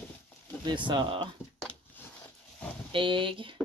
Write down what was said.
This egg.